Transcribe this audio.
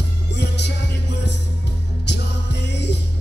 We are chatting with John Lee.